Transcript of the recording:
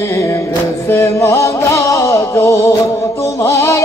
से मांगा जो तुम्हारा।